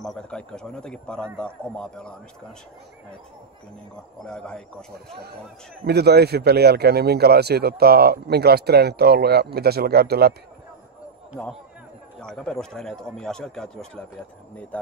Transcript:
Että kaikki olisi voinut jotenkin parantaa omaa pelaamista kanssa. Et kyllä niin oli aika heikkoa suoritus loppujen lopuksi. Miten tuo Eiffin pelin jälkeen, niin minkälaiset treenit on ollut ja mitä siellä on käyty läpi? No, ja aika perustreenit, omia asioita käyty just läpi, että niitä.